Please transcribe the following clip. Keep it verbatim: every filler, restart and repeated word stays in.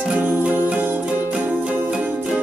(no speech)